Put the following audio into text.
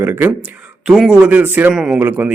இருக்கு. தூங்குவதில் சிரமம் உங்களுக்கு வந்து